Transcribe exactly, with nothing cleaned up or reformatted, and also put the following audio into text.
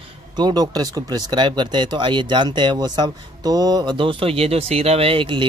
क्यों डॉक्टर इसको प्रिस्क्राइब करते हैं, तो आइए जानते हैं वो सब। तो दोस्तों ये जो सिरप है एक।